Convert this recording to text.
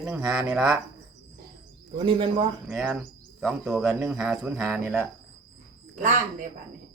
15นี่ละ ตัวนี้แม่นบ่ แม่นสองตัวกัน1505นี่ละ ล่างเด้บัดนี้